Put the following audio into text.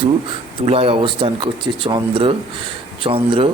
তুলায় অবস্থান করছে চন্দ্র।